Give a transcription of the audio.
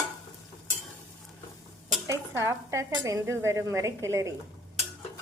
முட்டை சாஃப்டாக வெந்து வரும் வரை கிளறி.